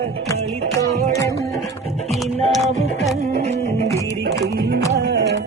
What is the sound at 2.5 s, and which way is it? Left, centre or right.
Music, centre.